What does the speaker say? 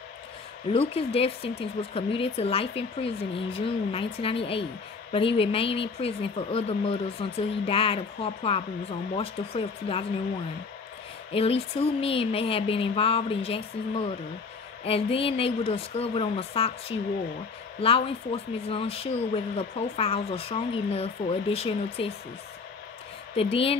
Lucas' death sentence was commuted to life in prison in June 1998, but he remained in prison for other murders until he died of heart problems on March 12, 2001. At least two men may have been involved in Jackson's murder, as DNA were discovered on the socks she wore. Law enforcement is unsure whether the profiles are strong enough for additional tests. The DNA